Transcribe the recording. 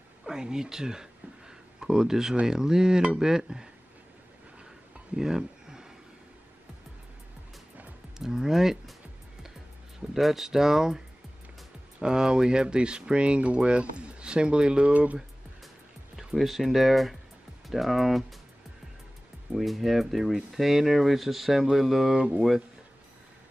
I need to pull this way a little bit. Yep. All right. So that's down. We have the spring with assembly lube twisting there down. We have the retainer with assembly lube with